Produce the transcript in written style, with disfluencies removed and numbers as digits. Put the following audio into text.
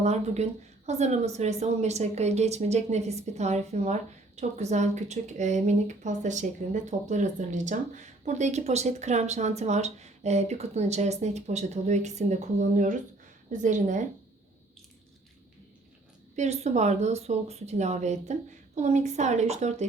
Bugün hazırlama süresi 15 dakikayı geçmeyecek nefis bir tarifim var. Çok güzel küçük minik pasta şeklinde toplar hazırlayacağım. Burada iki poşet krem şanti var. Bir kutunun içerisinde iki poşet oluyor. İkisini de kullanıyoruz. Üzerine bir su bardağı soğuk süt ilave ettim. Bunu mikserle 3-4